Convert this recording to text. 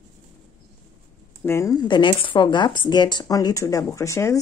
Then the next 4 gaps, get only 2 double crochets.